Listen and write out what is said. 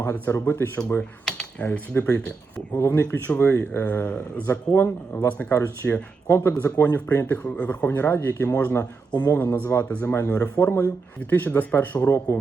Намагатися робити, щоб сюди прийти. Головний ключовий закон, власне кажучи, комплекс законів, прийнятих в Верховній Раді, який можна умовно назвати земельною реформою 2021 року.